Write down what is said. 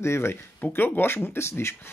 velho. Porque eu gosto muito desse disco.